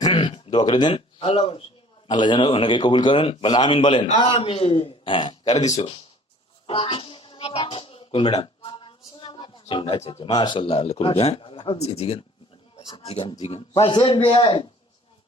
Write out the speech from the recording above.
দোয়া করে দেন, আল্লাহ যেন ওনাকে কবুল করেন। বলেন আমিন বলেন। আমিন। হ্যাঁ, কারে দিছো? কোন ম্যাডাম? আচ্ছা আচ্ছা, মাশাআল্লাহ, আল্লাহ কবুল। হ্যাঁ, জিগান জিগান জিগান। পাইছেন বিহাই।